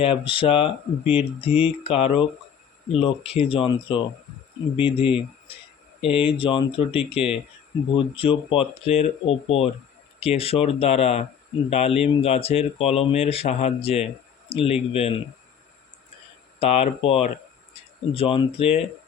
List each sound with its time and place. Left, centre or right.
0.0 s speech: centre
16.6 s speech: left